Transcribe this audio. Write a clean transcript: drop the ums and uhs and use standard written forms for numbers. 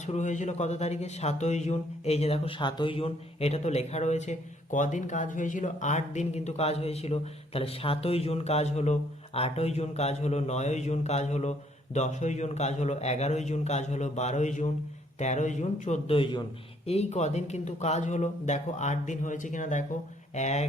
শুরু হয়েছিল কত তারিখে? 7ই জুন। এই যে দেখো 7ই জুন, এটা তো লেখা রয়েছে। কদিন কাজ হয়েছিল? 8 দিন কিন্তু কাজ হয়েছিল। তাহলে 7ই জুন কাজ হলো, 8ই জুন কাজ হলো, 9ই জুন কাজ হলো, 10ই জুন কাজ হলো, 11ই জুন কাজ হলো, 12ই জুন, 13ই জুন, 14ই জুন, এই কদিন কিন্তু কাজ হলো। দেখো 8 দিন হয়েছে কিনা দেখো, 1।